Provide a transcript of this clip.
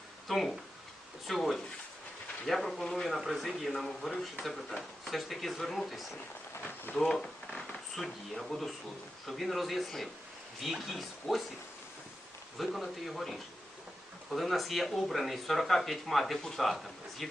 Тому сьогодні я пропоную на президії, нам обговоривши це питання, все ж таки звернутися до судді або до суду, щоб він роз'яснив, в який спосіб виконати його рішення. Коли в нас є обраний 45 депутатами згідно